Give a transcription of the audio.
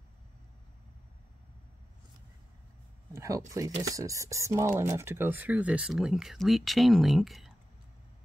And hopefully this is small enough to go through this chain link.